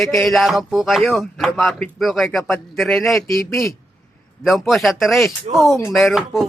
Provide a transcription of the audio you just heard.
Kailangan po kayo, lumapit po kay Kapatid Rene TV. Doon po sa Tres, kung meron po.